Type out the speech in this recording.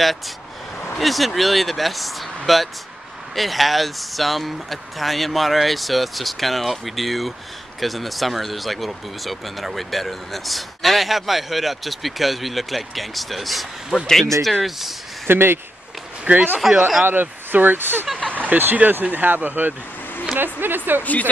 That isn't really the best, but it has some Italian water ice, so that's just kind of what we do, because in the summer there's like little booths open that are way better than this. And I have my hood up just because we look like gangsters. We're gangsters. To make Grace feel out of sorts, because she doesn't have a hood. Us Minnesotans.